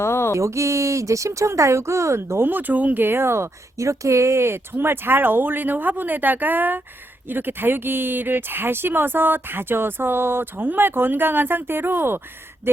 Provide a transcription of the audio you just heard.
여기 이제 심청다육은 너무 좋은 게요. 이렇게 정말 잘 어울리는 화분에다가 이렇게 다육이를 잘 심어서 다져서 정말 건강한 상태로.